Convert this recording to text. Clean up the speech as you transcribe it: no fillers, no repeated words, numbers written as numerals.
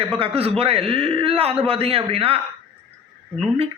எப்போ கக்கூசுக்கு போகிற, எல்லாம் வந்து பார்த்தீங்க அப்படின்னா நுண்ணி.